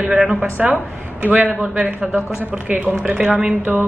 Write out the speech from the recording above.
El verano pasado y voy a devolver estas dos cosas porque compré pegamento.